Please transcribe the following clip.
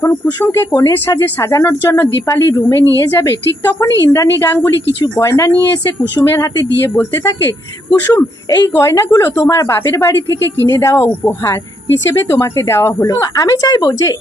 যখন কুসুমকে কনের সাজে সাজানোর জন্য দীপালি রুমে নিয়ে যাবে, ঠিক তখনই ইন্দ্রাণী গাঙ্গুলি কিছু গয়না নিয়ে এসে কুসুমের হাতে দিয়ে বলতে থাকে, কুসুম, এই গয়নাগুলো তোমার বাপের বাড়ি থেকে কিনে দেওয়া উপহার হিসেবে তোমাকে দেওয়া হলো। আমি চাইবো যে